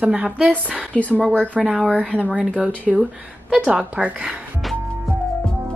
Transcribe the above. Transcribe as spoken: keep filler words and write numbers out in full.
So I'm gonna have this, do some more work for an hour, and then we're gonna go to the dog park.